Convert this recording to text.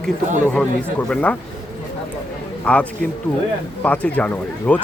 কিন্তু কোনোভাবে মিস করবেন না। আজ কিন্তু 5ই জানুয়ারি, রোজ।